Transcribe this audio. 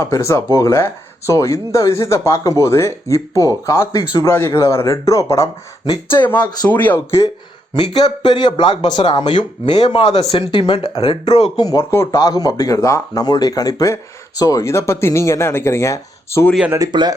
பெருசாக போகலை. ஸோ இந்த விஷயத்தை பார்க்கும்போது இப்போது கார்த்திக் சுப்புராஜ் வர ரெட்ரோ படம் நிச்சயமாக சூர்யாவுக்கு மிகப்பெரிய பிளாக் பஸ்டர் அமையும். மே மாத சென்டிமெண்ட் ரெட்ரோவுக்கும் ஒர்க் அவுட் ஆகும் அப்படிங்கிறது தான் நம்மளுடைய கணிப்பு. ஸோ இதை பற்றி நீங்கள் என்ன நினைக்கிறீங்க? சூர்யா நடிப்பில்